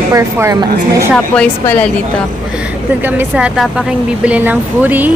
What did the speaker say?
Performance. May Shopwise pala dito. Doon kami sa Tapaking bibili ng foodie.